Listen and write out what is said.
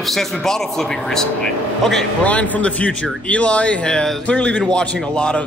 Obsessed with bottle flipping recently. Okay, Brian from the future. Eli has clearly been watching a lot of